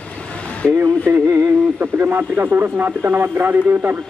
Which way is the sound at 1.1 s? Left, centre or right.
Right.